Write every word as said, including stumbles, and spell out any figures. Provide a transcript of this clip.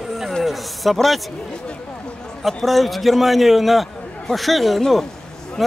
Собрать, отправить в Германию на фаши, ну, на.